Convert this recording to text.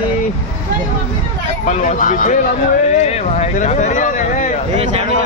Apple watch भी। भाई।